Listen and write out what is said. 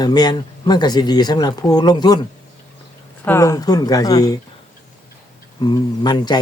แม่นมันก็สิดีสำหรับผู้ลงทุน ผู้ลงทุนก็สิมั่นใจ